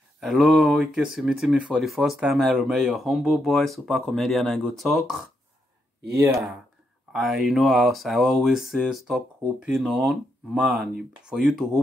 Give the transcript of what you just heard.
Hello, in case you're meeting me for the first time, I remain your humble boy, super comedian, I go talk. Yeah, I know as I always say, stop hoping on man. For you to hope.